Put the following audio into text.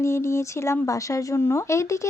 নিয়ে নিয়েছিলাম বাসার জন্য। এইদিকে।